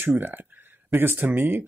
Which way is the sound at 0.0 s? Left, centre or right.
Right.